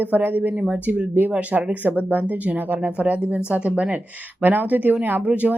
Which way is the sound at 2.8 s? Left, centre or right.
Right.